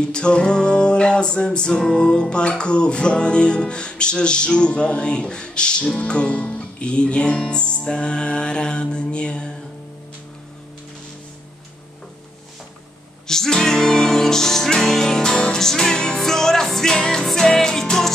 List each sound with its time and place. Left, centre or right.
0.0 s music: centre
13.3 s music: centre